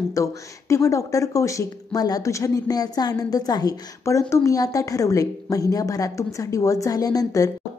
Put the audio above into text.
सांगतो. तेव्हा डॉक्टर कौशिक, मला तुझ्या निर्णयाचा आनंदच आहे, परंतु मी आता ठरवलंय महिन्याभरात तुमचा डिवोर्स झाल्यानंतर.